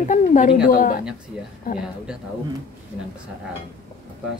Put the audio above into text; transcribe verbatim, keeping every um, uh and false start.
Kan baru dua Jadi nggak tahu banyak sih ya. Ya udah tahu dengan pesan apa.